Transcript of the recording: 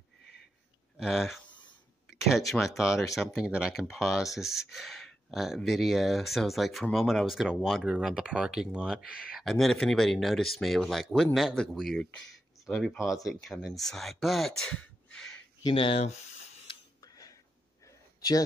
catch my thought or something that I can pause this video. So I was like, for a moment, I was going to wander around the parking lot. And then if anybody noticed me, it was like, wouldn't that look weird? So let me pause it and come inside. But, you know, just